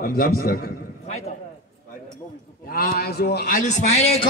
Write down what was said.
Am Samstag. Freitag. Ja, also alles weiter.